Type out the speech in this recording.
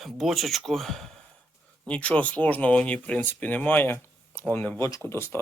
Бочечку. Нічого сложного в ній, в принципі, немає. Головне бочку достати.